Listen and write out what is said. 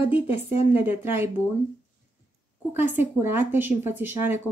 Vădite semne de trai bun, cu case curate și înfățișare.